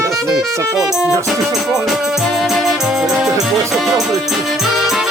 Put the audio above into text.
Jasny Sokole. Jasny Sokole. To było Sokole.